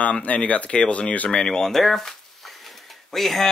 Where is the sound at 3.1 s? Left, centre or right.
Centre.